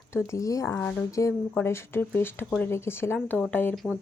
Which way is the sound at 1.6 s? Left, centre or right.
Left.